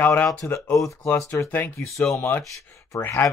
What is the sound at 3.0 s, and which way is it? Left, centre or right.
Speech, left.